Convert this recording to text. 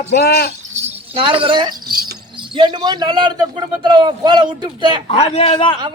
நாரதரே, என்னமோ நல்லா இருந்த குடும்பத்துல உன் கோலை விட்டுவிட்டேன். அதேதான்.